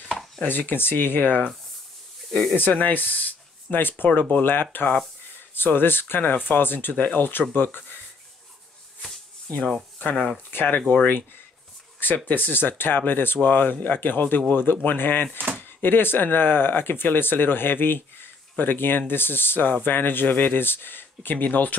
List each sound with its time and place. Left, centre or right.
0.4 s speech: left
2.5 s speech: left
10.1 s speech: left
10.5 s speech: left
12.3 s speech: left